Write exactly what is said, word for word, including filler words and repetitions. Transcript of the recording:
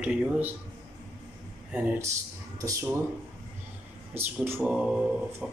To use, and it's the sole, it's good for for.